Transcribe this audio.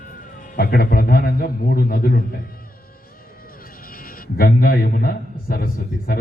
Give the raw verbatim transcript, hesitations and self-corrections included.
అక్కడ ప్రధానంగా మూడు నదులు ఉంటాయి, గంగా, యమున, సరస్వతి.